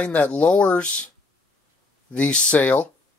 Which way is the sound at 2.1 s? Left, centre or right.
Centre.